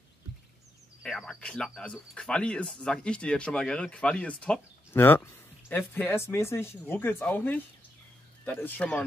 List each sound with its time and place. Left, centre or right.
1.0 s speech: centre
4.9 s a sound: left
5.9 s speech: left
8.8 s speech: centre